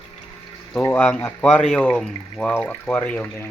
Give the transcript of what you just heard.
Ito ang aquarium. Wow, aquarium.